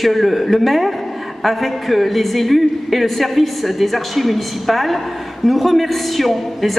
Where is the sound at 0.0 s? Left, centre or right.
Centre.